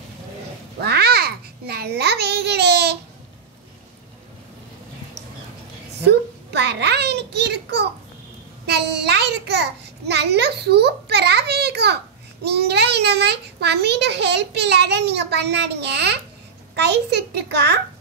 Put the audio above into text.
வா, நல்லா வேகுதே. சூப்பரா எனக்கு இருக்கும். நல்லா இருக்கு, நல்லா சூப்பரா வேகும். நீங்களும் இந்த மாதிரி மம்மியோட ஹெல்ப் இல்லாத நீங்க பண்ணாதீங்க. கை சுட்டுக்கா.